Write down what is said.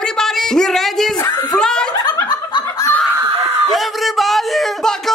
Everybody, we ready? Flight! Everybody, buckle.